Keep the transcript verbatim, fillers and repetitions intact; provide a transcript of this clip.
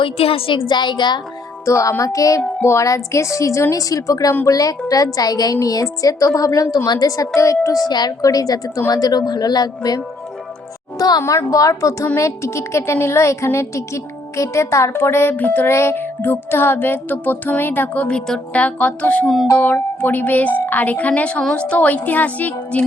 ঐতিহাসিক জায়গা। তো আমাকে বর আজকে সৃজনী শিল্পগ্রাম বলে একটা জায়গায় নিয়ে এসছে, তো ভাবলাম তোমাদের সাথেও একটু শেয়ার করি, যাতে তোমাদেরও ভালো লাগবে। তো আমার বর প্রথমে টিকিট কেটে নিল। এখানে টিকিট কেটে তারপরে ভিতরে ঢুকতে হবে। তো প্রথমেই দেখো ভিতরটা কত সুন্দর পরিবেশ, আর এখানে সমস্ত ঐতিহাসিক জিনিস।